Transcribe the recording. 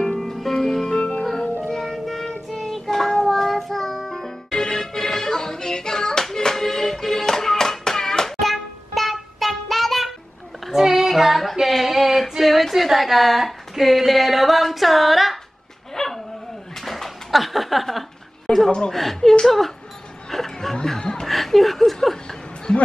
언제나 즐거워서 오늘도 딱딱딱따닥 즐겁게 춤을 추다가 그대로 멈춰라. 가보라고. 윤서봐. 윤서.